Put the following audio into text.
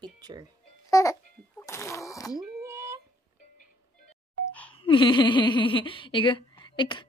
Picture. Iga, iga.